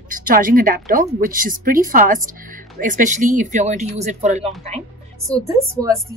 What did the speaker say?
charging adapter, which is pretty fast, especially if you're going to use it for a long time. So this was the